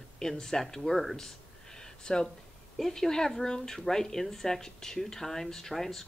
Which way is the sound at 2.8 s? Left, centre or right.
Centre.